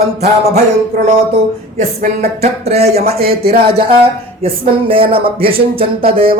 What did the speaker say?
పంథామభయం కృణోతు. యస్మిన్ నక్షత్రే యమ ఏతి రాజా యస్మిన్నేనమభ్యషించంత దేవ.